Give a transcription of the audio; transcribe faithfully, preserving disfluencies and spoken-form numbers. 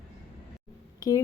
ಕೇಳಿ.